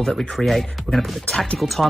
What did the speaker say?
That we create. We're going to put the tactical time.